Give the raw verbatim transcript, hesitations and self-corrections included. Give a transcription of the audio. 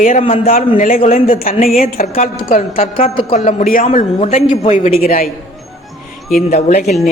உயரம் வந்தாலும் நிலைகுலைந்து தன்னையே தற்காத்து கொ- தற்காத்து கொள்ள முடியாமல் முடங்கி போய் விடுகிறாய். இந்த உலகில்.